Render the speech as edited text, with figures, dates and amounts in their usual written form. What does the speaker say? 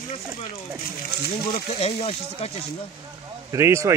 Sizin grupta en yaşlısı kaç yaşında? Reis var.